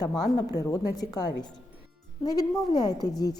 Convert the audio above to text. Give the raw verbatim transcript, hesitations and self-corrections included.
Притаманна природна цікавість. Не відмовляйте дітям.